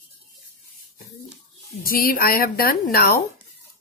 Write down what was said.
G I have done. Now.